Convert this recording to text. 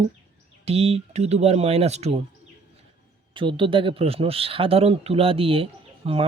T to the power -2। 14 দাগে প্রশ্ন, সাধারণ তুলা দিয়ে।